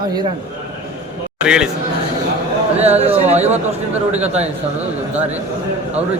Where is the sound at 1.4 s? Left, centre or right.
Centre.